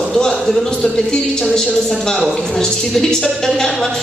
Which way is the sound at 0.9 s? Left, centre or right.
Centre.